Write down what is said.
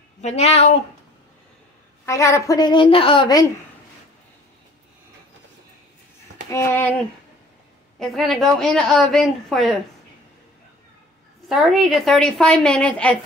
But now I got to put it in the oven, and it's going to go in the oven for 30 to 35 minutes at